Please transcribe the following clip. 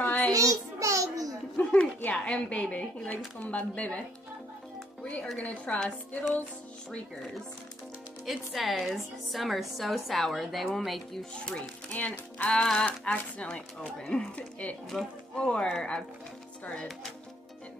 Baby. Yeah, and baby. He likes to call him by baby. We are gonna try Skittles Shriekers. It says, some are so sour they will make you shriek. And I accidentally opened it before I started.